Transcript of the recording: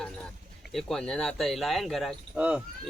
ના, એ કોને ના હતા, એ લાયા ને ઘરાક. હા.